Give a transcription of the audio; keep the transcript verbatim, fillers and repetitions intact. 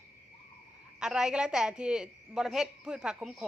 อะไรก็แล้วแต่ที่บรเพชรพืชผักขม